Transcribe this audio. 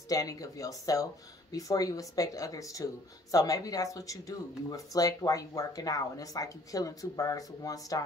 Understanding of yourself before you expect others to. So maybe that's what you do. You reflect while you're working out, and it's like you killing two birds with one stone.